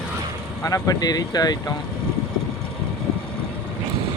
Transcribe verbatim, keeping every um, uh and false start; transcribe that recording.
Manappatti reach ஆகிட்டோம்.